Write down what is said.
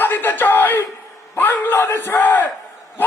দিতে চাই, বাংলাদেশে।